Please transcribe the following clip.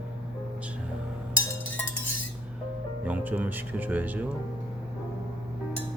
자, 0점을 시켜줘야죠.